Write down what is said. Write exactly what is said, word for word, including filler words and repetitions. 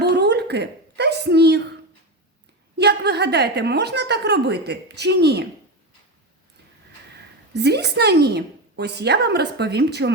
Бурульки та сніг. Як ви гадаєте, можна так робити чи ні? Звісно, ні. Ось я вам розповім чому.